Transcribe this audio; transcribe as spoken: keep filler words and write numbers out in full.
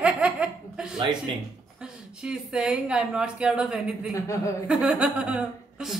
Lightning. She is saying I'm not scared of anything.